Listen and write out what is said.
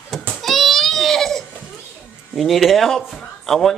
You need help? I want.